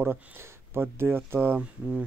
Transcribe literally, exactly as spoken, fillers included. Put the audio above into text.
Padėta.